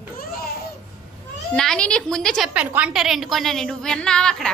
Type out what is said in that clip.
నాని, నీకు ముందే చెప్పాను కొంట రెండు కొన్నాను, నువ్వు విన్నావా అక్కడ?